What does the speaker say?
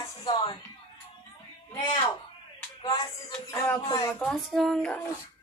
Glasses on. Now. Glasses if you don't I gotta put my glasses on, guys.